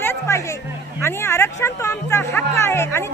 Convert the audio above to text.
पाहिजे आणि आरक्षण तो आमचा हक्क आहे आणि.